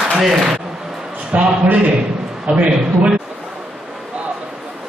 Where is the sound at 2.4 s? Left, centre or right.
Right.